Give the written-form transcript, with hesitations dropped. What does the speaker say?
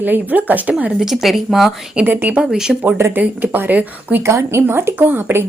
இவ்வளோ கஷ்டமா இருந்துச்சு தெரியுமா இந்த தீபா வேஷம் போடுறது. இங்க பாரு குயிக்கா நீ மாத்திக்கோ அப்படின்னு.